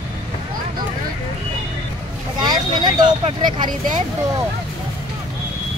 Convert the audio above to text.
Guys मैंने दो पटरे खरीदे, दो।